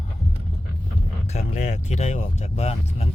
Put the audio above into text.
ครั้งแรกที่ได้ออกจากบ้านหลัง